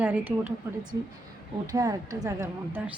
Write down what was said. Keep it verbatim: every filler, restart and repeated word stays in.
গাড়িতে উঠে পড়েছি, উঠে আরেকটা জায়গার মধ্যে আসছি।